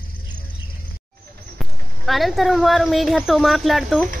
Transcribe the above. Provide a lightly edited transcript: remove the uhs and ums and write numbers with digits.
అనంతరం వారు మీడియాతో మాట్లాడుతూ.